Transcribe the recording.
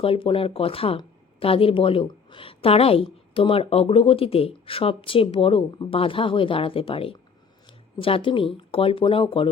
কল্পনার কথা তাদের বলো, তারাই তোমার অগ্রগতিতে সবচেয়ে বড় বাধা হয়ে দাঁড়াতে পারে, যা তুমি কল্পনাও করো।